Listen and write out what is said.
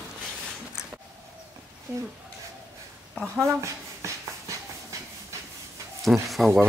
包好了。嗯，放锅。